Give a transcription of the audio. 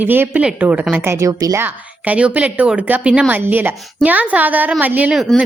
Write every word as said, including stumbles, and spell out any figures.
കരിവേപ്പില ഇട്ട് കൊടുക്കണം. കരിവേപ്പില കരിവേപ്പില ഇട്ട് കൊടുക്കുക. പിന്നെ മല്ലിയില. ഞാൻ സാധാരണ മല്ലിയില ഒന്നും.